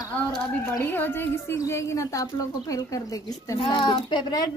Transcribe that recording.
और अभी बड़ी हो जाएगी, सीख जाएगी ना, तो आप लोग को फेल कर देगी इस टाइम। हाँ, फेवरेट।